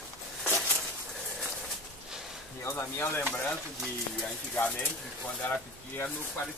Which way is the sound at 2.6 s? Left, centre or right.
Left.